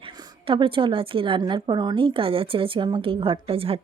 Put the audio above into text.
তারপরে চলো, আজকে রান্নার পর অনেক কাজ আছে, আজকে আমাকে ঘরটা ঝাড়।